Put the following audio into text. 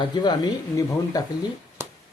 जागेवर आम्ही निभावून टाकली.